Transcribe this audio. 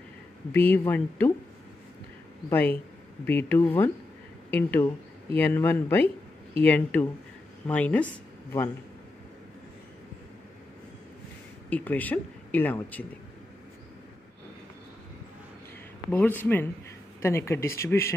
B12 by B21 into N1 by N2 minus 1. Equation ఇలా వచ్చింది. Boltzmann తన యొక్క డిస్ట్రిబ్యూషన్.